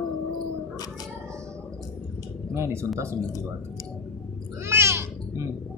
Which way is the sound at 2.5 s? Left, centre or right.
Right.